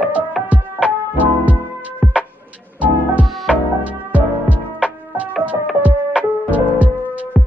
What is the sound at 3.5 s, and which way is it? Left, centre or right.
Music, centre.